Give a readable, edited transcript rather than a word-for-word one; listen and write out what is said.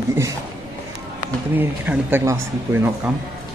നമുക്ക് അടുത്ത ക്ലാസ്സിൽ പോയി നോക്കാം.